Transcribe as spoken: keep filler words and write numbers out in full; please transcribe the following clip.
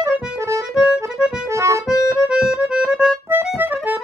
(no speech)